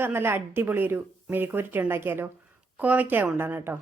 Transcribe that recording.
നല്ല അടിപൊളി ഒരു മെഴുക്കുപുരട്ടി ഉണ്ടാക്കിയാലോ? കോവയ്ക്ക കൊണ്ടാണ് കേട്ടോ.